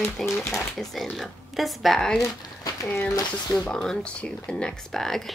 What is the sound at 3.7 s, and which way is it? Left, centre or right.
Speech, centre.